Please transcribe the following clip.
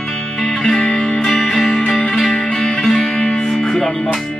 膨らみますね。